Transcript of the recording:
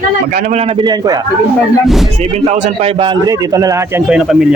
Magkano mo lang nabili yan, kuya? 7,500. Ito na lahat yan, kuya, ng pamilya.